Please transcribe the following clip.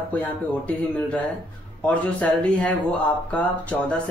आपको यहाँ पे ओटी भी मिल रहा है। और जो सैलरी है वो आपका 14 से